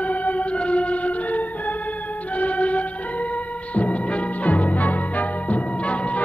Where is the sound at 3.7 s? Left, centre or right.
Left.